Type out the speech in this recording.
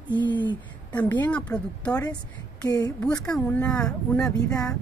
Y también a productores que buscan una vida.